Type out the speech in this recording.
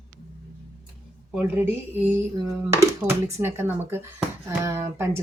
Already ഈ ഹോർലിക്സിനൊക്കെ നമുക്ക്.